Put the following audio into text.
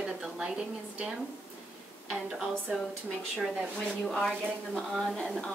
That the lighting is dim, and also to make sure that when you are getting them on and